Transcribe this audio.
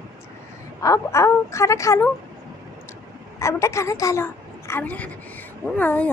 अब आओ खाना खा लो, अब बेटा खाना खा लो, अब बेटा खाना।